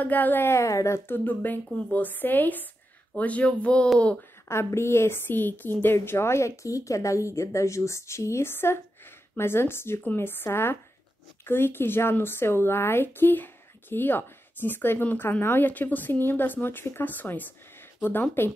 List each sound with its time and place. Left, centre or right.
0.0 s speech: left
0.5 s a woman's voice: left; by 3.9 s centre
4.5 s a woman's voice: left